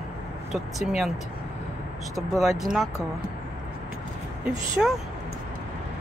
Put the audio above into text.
Тот цемент, чтобы было одинаково. И все.